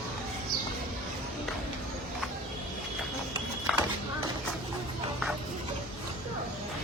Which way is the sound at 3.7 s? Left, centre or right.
Centre.